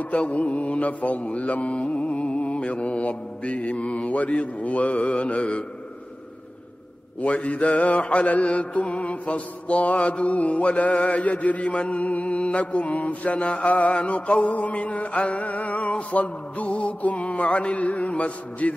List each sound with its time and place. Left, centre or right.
0.1 s mantra: left
7.2 s mantra: left